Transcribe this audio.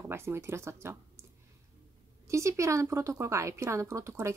말씀을 드렸었죠. TCP라는 프로토콜과 IP라는 프로토콜의